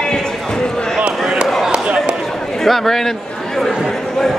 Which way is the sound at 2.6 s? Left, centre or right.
Centre.